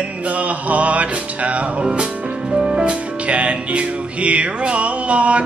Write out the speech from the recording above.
In the heart of town, can you hear a lark?